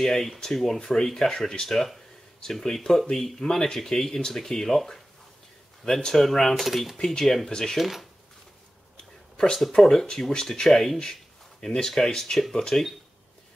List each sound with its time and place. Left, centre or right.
0.0 s speech: centre
6.0 s speech: centre
7.0 s speech: centre
7.8 s speech: centre
8.9 s a sound: centre
9.8 s speech: centre